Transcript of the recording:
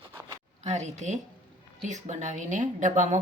આ રીતે પીસ બનાવીને ડબ્બામાં.